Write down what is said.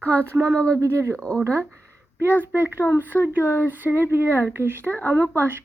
Katman olabilir orada. Biraz background'sı görünsünebilir arkadaşlar ama başka.